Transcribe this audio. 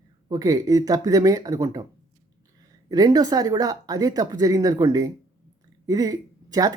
Okay, ఇది తప్పిదమే అనుకుంటాం. రెండోసారి కూడా అదే తప్పు జరిగిందనుకోండి, ఇది చేత.